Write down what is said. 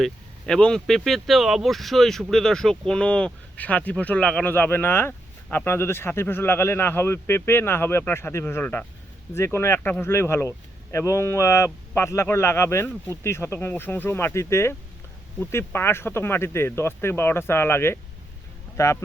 এবং পেঁপেতে অবশ্যই সুপ্রিয় দর্শক কোনো সাথী ফসল লাগানো যাবে না। আপনার যদি সাথী ফসল লাগালে না হবে পেঁপে, না হবে আপনার সাথী ফসলটা, যে কোনো একটা ফসলেই ভালো। এবং পাতলা করে লাগাবেন। প্রতি শতক মাটিতে, প্রতি 5 শতক মাটিতে 10 থেকে 12টা চারা লাগে। তা।